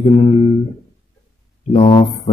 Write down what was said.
Law of